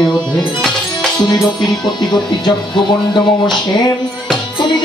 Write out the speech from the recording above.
তুমি রতির পতি গতি যজ্ঞ মণ্ড মম সেম তুমি।